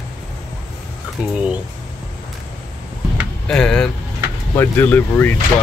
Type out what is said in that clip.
Cool. And my delivery driver.